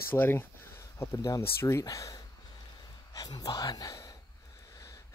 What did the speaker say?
Sledding up and down the street, having fun.